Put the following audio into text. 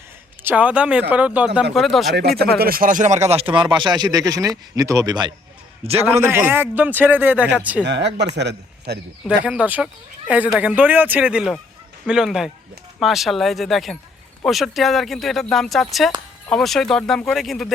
চাওয়া দাম, এরপরেও দরদাম করে দর্শক নিতে পারবে। সরাসরি আমার কাছে আসতে হবে, আমার বাসায় এসে দেখে শুনে নিতে হবে ভাই, যে কোনো দিন। একদম ছেড়ে দিয়ে দেখাচ্ছি। হ্যাঁ, একবার ছেড়ে দে। দেখেন দর্শক, এই যে দেখেন দড়িও ছেড়ে দিল মিলন ভাই, মাশাআল্লাহ। এই যে দেখেন 65,000 কিন্তু এটার দাম চাচ্ছে, অবশ্যই দরদাম করে কিন্তু।